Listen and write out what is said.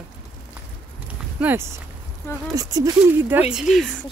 Настя, ага. Тебя не видать. Ой, Лиз.